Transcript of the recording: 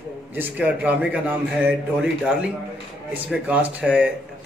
जिसका ड्रामे का नाम है डॉली डार्लिंग। इसमें कास्ट है।